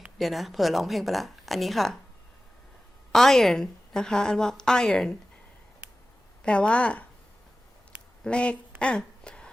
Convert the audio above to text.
เดี๋ยวนะ เผลอร้องเพลงไปละ อันนี้ค่ะ iron นะคะ อันว่า iron แปลว่าเหล็กอ่ะ